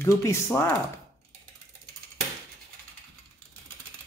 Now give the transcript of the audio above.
Goopy slop.